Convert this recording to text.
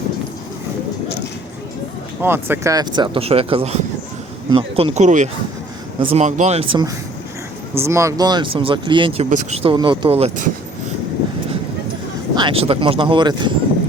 О, це КФЦ, то що я казав. Воно конкурує з Макдональдсом. З Макдональдсом за клієнтів безкоштовного туалету. А, якщо так можна говорити.